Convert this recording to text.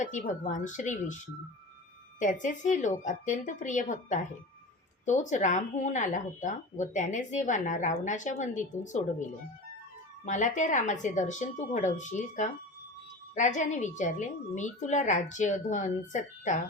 पती भगवान श्री विष्णू. त्याचेच हे लोक अत्यंत प्रिय भक्त आहेत. तोच राम होऊन आला होता व त्यानेच देवांना रावणाच्या बंदीतून सोडविले. मला त्या रामाचे दर्शन तू घडवशील का? राजाने विचारले. मी तुला राज्य, धन, सत्ता.